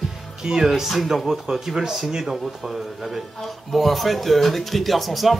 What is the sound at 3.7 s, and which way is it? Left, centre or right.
Music, centre.